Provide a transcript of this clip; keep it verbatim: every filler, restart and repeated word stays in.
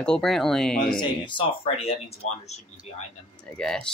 Michael Brantley. I was gonna say, if you saw Freddie, that means Wander should be behind him. I guess.